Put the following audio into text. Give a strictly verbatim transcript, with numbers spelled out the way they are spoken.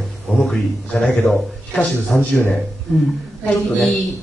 お報いじゃないけど、非歌集さんじゅうねん。うん。ちょっとね。